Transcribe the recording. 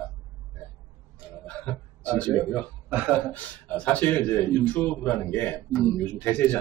네. 진심이고요. 사실 이제 유튜브라는 게 요즘 대세지.